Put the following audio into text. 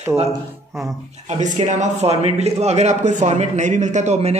तो हाँ, अब इसके अलावा आप फॉर्मेट भी, अगर आपको फॉर्मेट नहीं भी मिलता तो मैंने।